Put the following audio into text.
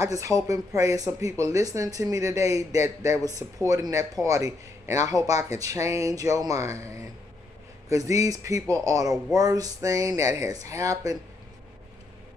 I just hope and pray some people listening to me today that was supporting that party, and I hope I can change your mind. Because these people are the worst thing that has happened.